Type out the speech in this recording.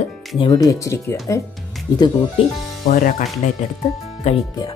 ഞെവിടി വെച്ചിരിക്കുക. ഇത് കൂട്ടി ഓരോ കട്ട്ലേറ്റ് എടുത്ത് കഴിക്കുക.